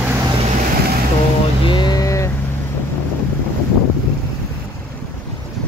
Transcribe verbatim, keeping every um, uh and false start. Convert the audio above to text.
तो ये।